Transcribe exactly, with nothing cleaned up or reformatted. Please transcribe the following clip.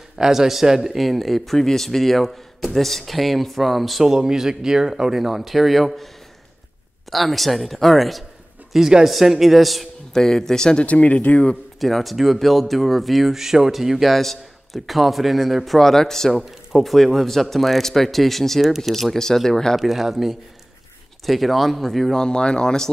As I said in a previous video, this came from Solo Music Gear out in Ontario. I'm excited. All right. These guys sent me this. They, they sent it to me to do, you know, to do a build, do a review, show it to you guys. They're confident in their product, so hopefully it lives up to my expectations here because, like I said, they were happy to have me take it on, review it online, honestly.